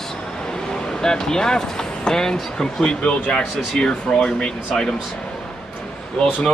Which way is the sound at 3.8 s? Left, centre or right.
Centre.